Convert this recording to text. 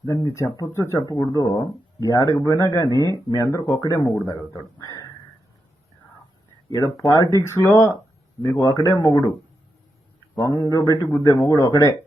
దాన్ని చెప్పొచ్చో చెప్పకూడదో, ఏడకి పోయినా కానీ మీ అందరికి ఒక్కడే మొగుడు తగులుతాడు. ఇక్కడ పాలిటిక్స్లో మీకు ఒకడే మొగుడు, వంగబెట్టి గుద్దే మొగుడు ఒకడే.